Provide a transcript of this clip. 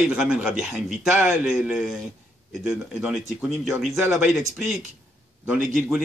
Il ramène Rabbi Haim Vital et dans les Tikkunim du Arizal, là-bas il explique, dans les Gilgulim.